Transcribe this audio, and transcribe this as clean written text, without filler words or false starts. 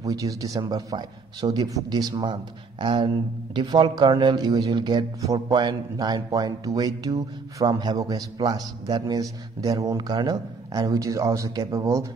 Which is December 5, so this month. And default kernel you will get 4.9.282 from HavocOS Plus, that means their own kernel, and which is also capable.